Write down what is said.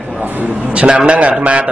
ឆ្នាំហ្នឹងអាត្មា។